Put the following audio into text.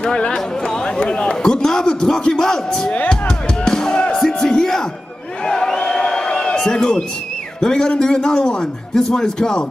Guten Abend, Rock im Wald! Sind Sie hier? Sehr gut. Then we're gonna do another one. This one is called.